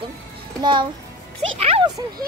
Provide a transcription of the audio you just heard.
No. See, I was in here.